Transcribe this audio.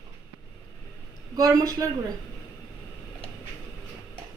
গরম মশলার গুঁড়া।